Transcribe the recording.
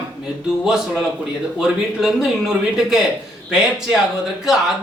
மெதுவாக சுழலக்கூடியது. ஒரு வீட்டிலிருந்து இன்னொரு வீட்டுக்கு பெயர்ச்சி ஆகுவதற்கு.